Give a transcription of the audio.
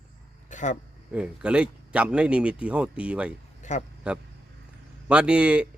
ครับ เออก็เลยจำในนิมิตที่เฮาตีไว้ ครับ ครับ บัดนี้